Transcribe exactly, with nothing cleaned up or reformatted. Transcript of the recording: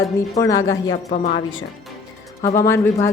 વરસાદની પણ આગાહી આપવામાં આવી છે. હવામાન વિભાગ.